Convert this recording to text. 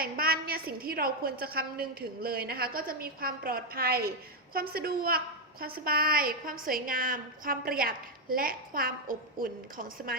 แต่งบ้านเนี่ยสิ่งที่เราควรจะคำนึงถึงเลยนะคะ ก็จะมีความปลอดภัย ความสะดวก ความสบาย ความสวยงาม ความประหยัด และความอบอุ่นของสมา